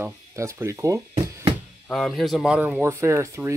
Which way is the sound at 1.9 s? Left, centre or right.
Centre.